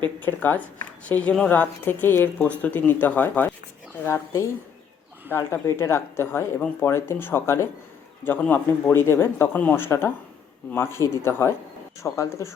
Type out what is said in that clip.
সাপেক্ষের কাজ, সেই জন্য রাত থেকেই এর প্রস্তুতি নিতে হয়। রাতেই ডালটা বেটে রাখতে হয় এবং পরের দিন সকালে যখন আপনি বড়ি দেবেন তখন মশলাটা মাখিয়ে দিতে হয়। সকাল থেকে।